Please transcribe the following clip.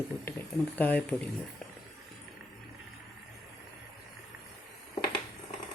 കൂട്ടി കഴിക്കാം. നമുക്ക് കായപ്പൊടിയും കൂടി ഇട്ട് കൊടുക്കാം.